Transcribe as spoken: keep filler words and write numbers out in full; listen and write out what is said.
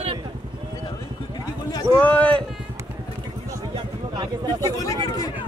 ओए।